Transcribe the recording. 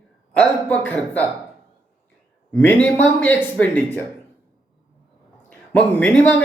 अल्प खर्चात, minimum expenditure. मग मिनिमम.